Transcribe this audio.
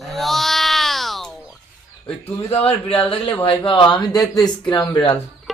ওই তুমি তো আবার বিড়াল দেখলে ভয় পাও, আমি দেখতে কিরাম বিড়াল।